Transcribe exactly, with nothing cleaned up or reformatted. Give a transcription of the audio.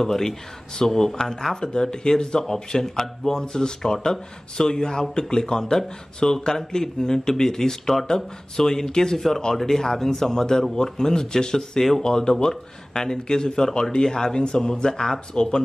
Recovery. So and after that, here is the option advanced startup. So you have to click on that. So currently it need to be restart up. So in case if you are already having some other work means just save all the work, and in case if you are already having some of the apps open.